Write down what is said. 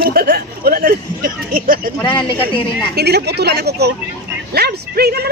Wala na. Wala na likatiri na. Hindi na putulan ako ko. Labs, pray naman.